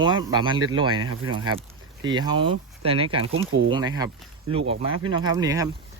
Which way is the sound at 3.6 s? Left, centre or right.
Centre.